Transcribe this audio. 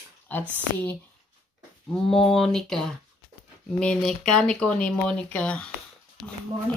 At si Monica. Minekaniko ni Monica. Monica.